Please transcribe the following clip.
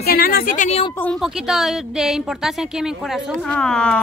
Que Nana sí tenía un poquito de importancia aquí en mi corazón. Ah.